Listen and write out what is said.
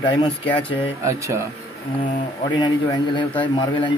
Diamond sketch है। अच्छा। Ordinary जो एंजल है होता है, मार्बल।